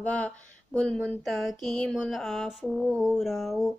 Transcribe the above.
المنتقم العفو.